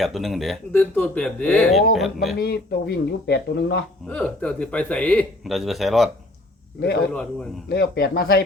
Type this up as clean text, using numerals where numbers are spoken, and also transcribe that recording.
8ตัวหนึงเด้ เดินตัวเปลี่ยนดิ โอ้ มันมีตัววิ่งอยู่8ตัวหนึงเนาะ เออเจ้าสิไปใส่ เราจะไปใส่รอด เลยเอา ไปรอดด้วย เลยเอา8มาใส่